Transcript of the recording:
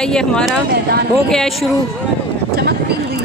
ये हमारा हो गया है शुरू।